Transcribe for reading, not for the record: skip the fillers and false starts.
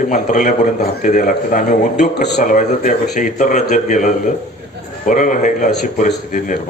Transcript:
मंत्रालयापर्यंत हप्ते द्यायला लागतात. आम्ही उद्योग कसं चालवायचा, त्यापेक्षा इतर राज्यात गेलेलं बरं राहील, अशी परिस्थिती निर्माण.